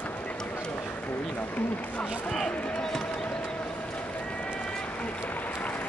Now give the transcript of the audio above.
お、いいな。